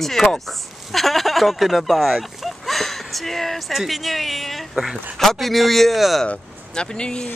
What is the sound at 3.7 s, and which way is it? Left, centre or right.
Speech, centre.